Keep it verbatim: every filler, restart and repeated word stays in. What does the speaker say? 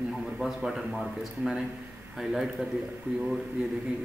हमारे पास water mark है, इसको मैंने हाईलाइट कर दिया। कोई और ये देखें।